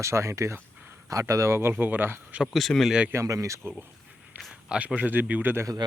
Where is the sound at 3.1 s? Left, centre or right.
Right.